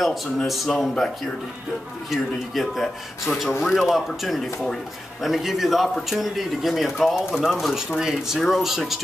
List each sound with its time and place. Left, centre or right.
0.0 s speech: centre